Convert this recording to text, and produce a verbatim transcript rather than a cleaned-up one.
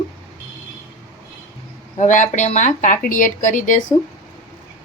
હવે આપણે એમાં કાકડી એડ કરી દઈશું.